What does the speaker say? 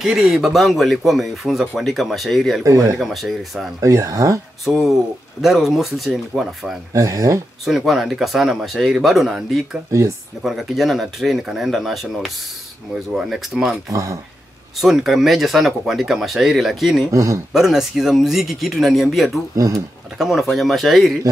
Lakini babangu alikuwa amenifunza kuandika mashairi, alikuwa anaandika mashairi sana. So that was mostly chenye nilikuwa nafanya. So nilikuwa naandika sana mashairi, bado naandika. Nilikuwa nika kijana na train kanaenda nationals mwezi wa next month. So nikameja sana kwa kuandika mashairi, lakini bado nasikiza muziki, kitu inaniambia tu hata kama unafanya mashairi.